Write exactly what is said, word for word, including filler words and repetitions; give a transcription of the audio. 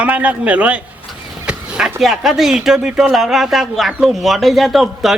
અમારે મેલો આ ક્યાં કદી ઈટો બીટો લવરાતા આટલું મોડે જાય તો.